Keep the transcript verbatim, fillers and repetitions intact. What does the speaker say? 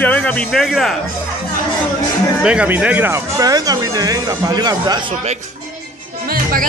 Venga, mi negra. Venga, mi negra. Venga, mi negra. Vale, un abrazo, venga.